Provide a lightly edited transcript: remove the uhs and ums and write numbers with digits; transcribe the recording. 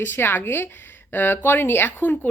সে আগে করেনি, এখন।